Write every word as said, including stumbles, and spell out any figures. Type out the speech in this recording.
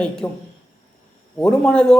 ஒரு மனதோடு.